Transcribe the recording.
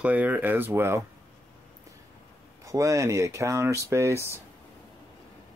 Player as well. Plenty of counter space.